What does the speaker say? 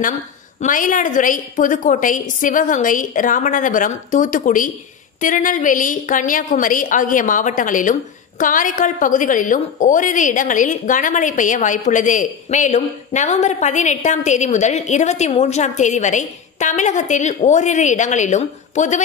மயிலாடுதுறை, புதுக்கோட்டை, சிவகங்கை, ராமநாதபுரம், தூத்துக்குடி, திருநெல்வேலி, கன்னியாகுமரி ஆகிய மாவட்டங்களிலும் காரைக்கால் பகுதிகளிலும் ஓரிரு இடங்களில் கனமழை பெய்ய வாய்ப்புள்ளது. மேலும் நவம்பர் 18ஆம் தேதி முதல் 23ஆம் தேதி வரை தமிழகத்தில் ஓரிரு இடங்களிலும் புதுவை